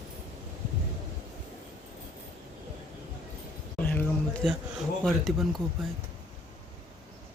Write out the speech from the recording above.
हे बघा, मूर्त्या वरती पण खूप आहेत.